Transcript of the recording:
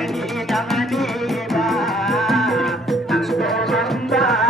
Inang niba.